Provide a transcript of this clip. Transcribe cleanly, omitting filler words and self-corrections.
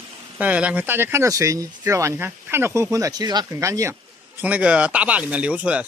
哎，两块，大家看这水，你知道吧？你看，看着浑浑的，其实它很干净，从那个大坝里面流出来。